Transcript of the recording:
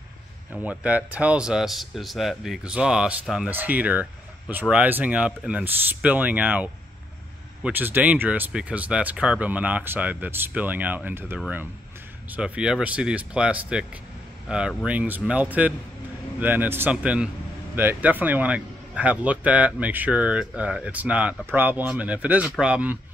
And what that tells us is that the exhaust on this heater was rising up and then spilling out, which is dangerous because that's carbon monoxide that's spilling out into the room. So if you ever see these plastic rings melted, then it's something that definitely want to have looked at, make sure it's not a problem. And if it is a problem,